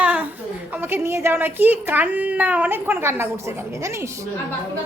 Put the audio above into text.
আমাকে নিয়ে যাও না, কি কান্না, অনেকক্ষণ কান্না করছে কালকে জানিস।